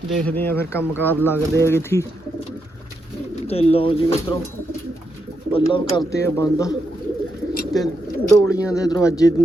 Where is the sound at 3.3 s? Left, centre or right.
Centre.